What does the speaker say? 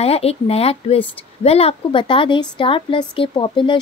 आया एक नया ट्विस्ट। वेल, आपको बता दें, स्टार प्लस के पॉपुलर